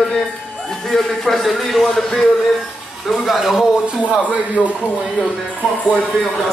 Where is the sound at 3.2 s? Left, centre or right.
Centre.